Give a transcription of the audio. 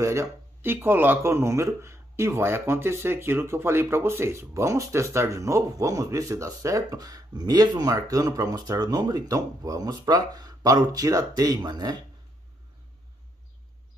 E coloca o número e vai acontecer aquilo que eu falei para vocês. Vamos testar de novo, vamos ver se dá certo, mesmo marcando para mostrar o número. Então vamos para o tira-teima, né?